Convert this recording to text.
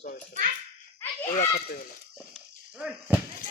সমস্যা নেই। ওরা ছাড়তে হবে না।